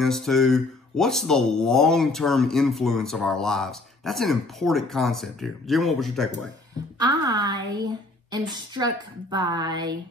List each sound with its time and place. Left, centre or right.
0.0 s speech: centre
7.0 s a woman's voice: centre